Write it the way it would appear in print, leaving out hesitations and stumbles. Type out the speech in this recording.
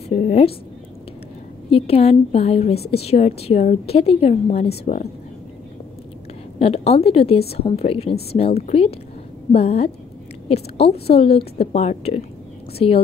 First, you can buy rest assured you're getting your money's worth. Not only do these home fragrance smell great, but it also looks the part too. So you'll